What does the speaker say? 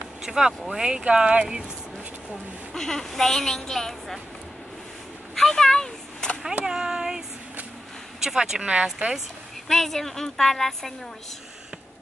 Ceva cu hey guys, nu știu cum. Dar e în engleză. Hi guys! Hi guys! Ce facem noi astăzi? Mergem în Palat să ne uiți.